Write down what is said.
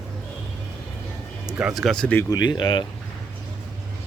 গাছগাছালিগুলি।